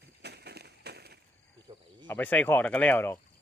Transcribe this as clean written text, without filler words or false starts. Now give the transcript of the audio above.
เอาไปใส่คอกแล้วก็แล้วดอก